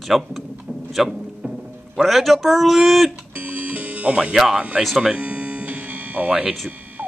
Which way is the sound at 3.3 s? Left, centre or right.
Right.